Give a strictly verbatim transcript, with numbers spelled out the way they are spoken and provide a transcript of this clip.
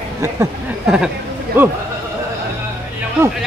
Oh. Oh.